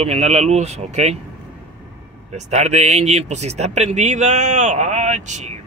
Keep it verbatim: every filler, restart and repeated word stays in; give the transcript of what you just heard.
Iluminar la luz, ok. Start the engine, pues si está prendida. Ay, chido.